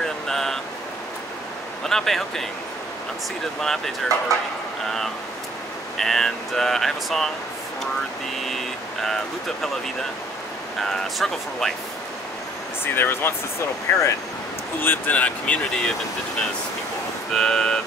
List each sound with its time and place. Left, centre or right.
0.0 s a sound: centre
1.9 s speech: centre
3.6 s speech: centre
4.8 s a sound: centre
5.9 s speech: centre
8.5 s speech: centre
10.8 s speech: centre
12.8 s speech: left; by 15.9 s centre
17.3 s speech: centre